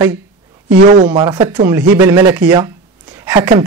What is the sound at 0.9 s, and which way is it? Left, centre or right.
Speech, right.